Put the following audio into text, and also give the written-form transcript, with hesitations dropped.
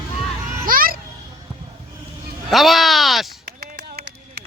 সাবাস।